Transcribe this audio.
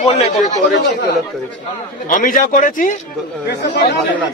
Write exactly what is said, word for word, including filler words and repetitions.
বললে। করেছি, গলত করেছি। আমি যা করেছি। ভালো না।